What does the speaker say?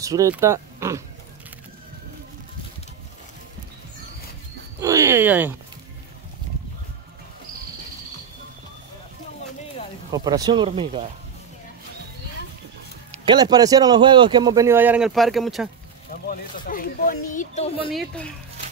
Basureta. Uy, ay, ay. Operación Hormiga. ¿Qué les parecieron los juegos que hemos venido a hallar en el parque, muchachos? Están bonitos, están bonitos. Bonito, bonito.